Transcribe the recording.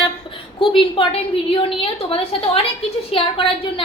খুব important video নিয়ে তোমাদের সাথে অনেক কিছু শেয়ার করার জন্য।